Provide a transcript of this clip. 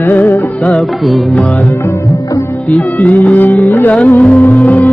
සපුමල් සිටියන්.